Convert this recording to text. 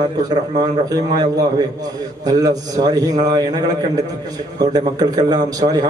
റഹ്മാൻ റഹീമായ അല്ലാഹുവേ, നല്ല സ്വാലിഹീങ്ങളായ ഇണകളെ കണ്ടെത്തി അവരുടെ മക്കൾക്കെല്ലാം സ്വാലിഹ.